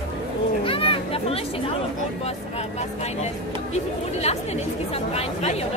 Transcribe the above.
Da vorne steht auch noch ein Boot, was reinlässt. Wie viele Boote lassen denn insgesamt rein? Drei, oder?